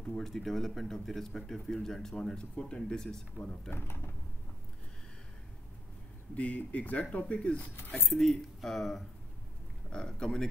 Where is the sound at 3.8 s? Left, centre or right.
Left.